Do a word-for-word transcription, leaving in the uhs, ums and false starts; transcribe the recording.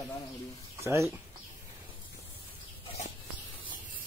சரி.